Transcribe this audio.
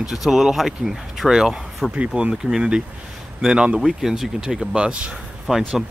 Just a little hiking trail for people in the community. Then on the weekends, you can take a bus, find something.